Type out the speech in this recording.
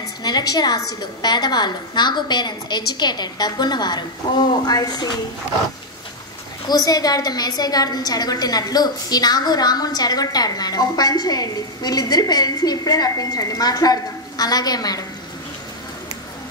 నిరక్షరాస్యులు, పేదవాళ్ళు. నాగు parents educated, డబ్బున్నవారు. Oh I see. కూసేగాడిద మేసేగాడిదని చెడగొట్టినట్లు ఈ నాగు రాముని చెడగొట్టాడు మేడం. ఒక పని చేయండి, వీళ్ళిద్దరి పేరెంట్స్ని ఇప్పుడే రప్పించండి, మాట్లాడదాం. అలాగే మేడం.